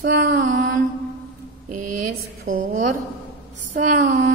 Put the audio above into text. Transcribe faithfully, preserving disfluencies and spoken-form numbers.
Sun. S for sun.